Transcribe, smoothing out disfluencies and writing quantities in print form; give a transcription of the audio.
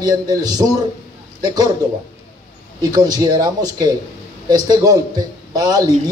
Del sur de Córdoba, y consideramos que este golpe va a aliviar.